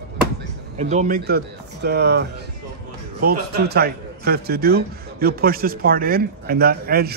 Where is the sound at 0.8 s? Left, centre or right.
Right.